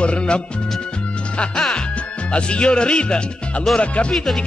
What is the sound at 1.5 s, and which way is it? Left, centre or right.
Music, centre.